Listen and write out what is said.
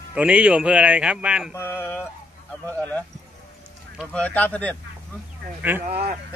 ตรงนี้อยู่อำเภออะไรครับบ้าน อำเภออะไร อำเภอเจ้าเสด็จ